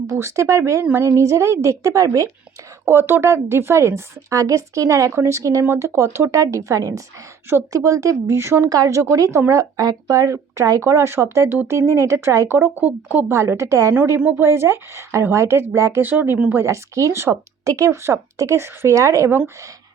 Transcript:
বুঝতে পারবে, মানে নিজেরাই দেখতে পারবে কতটা ডিফারেন্স আগের স্কিন আর এখনের স্কিনের মধ্যে কতটা ডিফারেন্স। সত্যি বলতে ভীষণ কার্যকরী, তোমরা একবার ট্রাই করো আর সপ্তাহে 2-3 দিন এটা ট্রাই করো, খুব খুব ভালো। এটা ট্যানও রিমুভ হয়ে যায় আর white heads black হেডসও remove হয়ে যায়, আর স্কিন সবথেকে ফেয়ার এবং।